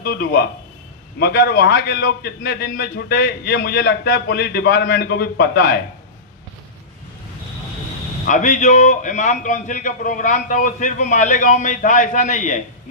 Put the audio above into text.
हुआ, मगर वहां के लोग कितने दिन में छूटे ये मुझे लगता है पुलिस डिपार्टमेंट को भी पता है। अभी जो इमाम काउंसिल का प्रोग्राम था वो सिर्फ मालेगांव में ही था ऐसा नहीं है।